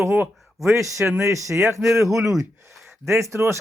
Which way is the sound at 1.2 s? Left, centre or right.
Right.